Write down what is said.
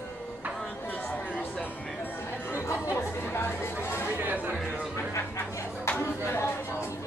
Just 37 minutes.